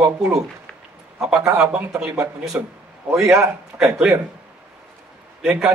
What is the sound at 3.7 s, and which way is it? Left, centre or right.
Speech, centre.